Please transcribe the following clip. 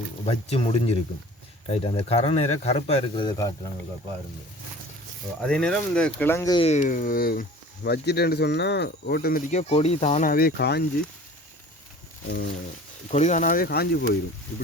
வச்சு முடிஞ்சிருக்கும். ரைட், அந்த கரை நேரம் கருப்பாக இருக்கிறத காட்டுறாங்க பாருங்க. அதே நேரம் இந்த கிழங்கு வச்சிட்டேன்னு சொன்னால் ஆட்டோமேட்டிக்காக கொடி தானாகவே காஞ்சி போயிடும்.